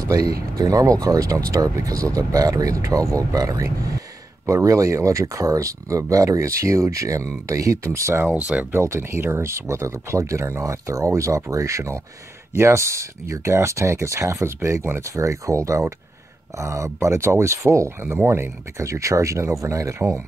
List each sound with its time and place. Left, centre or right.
0.1 s speech: right
8.4 s speech: centre
8.7 s speech: right
18.1 s speech: right